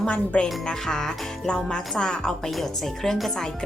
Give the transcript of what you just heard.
มันเบรนนะคะ เรามักจะเอาไปหยดใส่เครื่องกระจาย